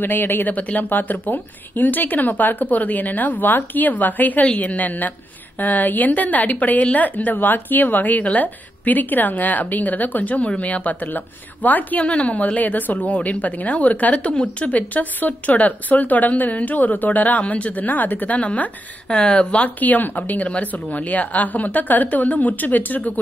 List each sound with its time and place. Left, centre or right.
0.0 s a woman's voice: left
18.4 s speech: left
19.8 s a woman's voice: left